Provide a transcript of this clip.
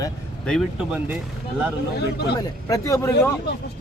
ದಯವಿಟ್ಟು ಬಂದು ಎಲ್ಲರೂ ಬ್ಲಡ್ ಕೊಡಿ. ಪ್ರತಿಯೊಬ್ಬರಿಗೂ.